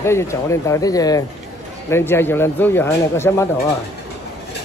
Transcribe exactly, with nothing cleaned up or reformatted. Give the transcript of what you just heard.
这就叫人到这些，人家就能走就还那个什么道啊。